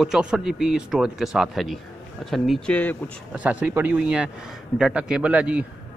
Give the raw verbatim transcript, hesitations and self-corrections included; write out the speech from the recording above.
चौंसठ G B storage के साथ है जी। अच्छा, नीचे कुछ एसेसरी पड़ी हुई हैं, डाटा केबल है जी।